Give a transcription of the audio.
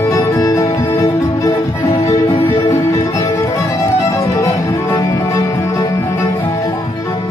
(no speech)